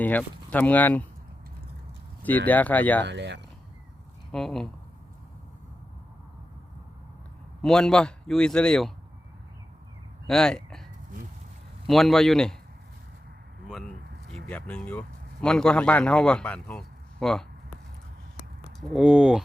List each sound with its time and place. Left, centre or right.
0.0 s speech: centre
2.5 s speech: centre
3.0 s speech: right
4.3 s a man's voice: centre
7.6 s a man's voice: centre
10.2 s speech: centre
11.9 s a man's voice: centre
14.3 s speech: centre
18.8 s a man's voice: centre